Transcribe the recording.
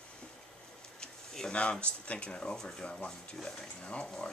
But now I'm just thinking it over. Do I want to do that right now, or